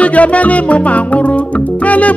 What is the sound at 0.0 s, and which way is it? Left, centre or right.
Music, left.